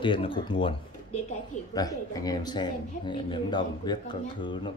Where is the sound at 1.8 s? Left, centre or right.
Centre.